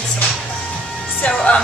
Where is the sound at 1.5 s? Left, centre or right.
Left.